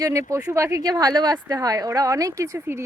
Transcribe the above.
জন্য পশু পাখিকে ভালোবাসতে হয়, ওরা অনেক কিছু ফিরিয়ে।